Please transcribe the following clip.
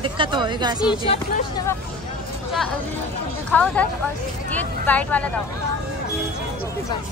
दिक्कत होएगा मुझे। दिखाओ उधर और ये वाइट वाला दाओ।